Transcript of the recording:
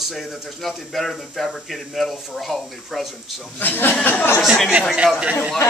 Say that there's nothing better than fabricated metal for a holiday present. So just anything out there you like.